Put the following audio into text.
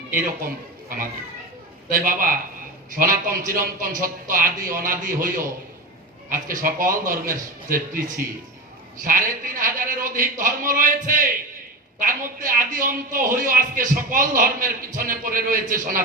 এরকম আমাদের। তাই বাবা, সনাতন চিরন্তন সত্য আদি অনাদি হইও আজকে সকল ধর্মের যে পিছিয়ে 3500-এর অধিক ধর্ম রয়েছে, তার মধ্যে আদি অন্ত হইও আজকে সকল ধর্মের পিছনে পড়ে রয়েছে সনাতন।